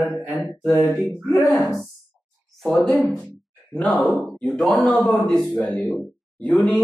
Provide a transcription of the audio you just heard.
130 grams for them. Now, you don't know about this value. You need